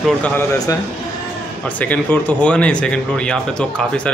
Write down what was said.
Floor का हालत ऐसा है और सेकंड फ्लोर तो होगा नहीं, सेकंड फ्लोर यहाँ पे तो काफ़ी सारे।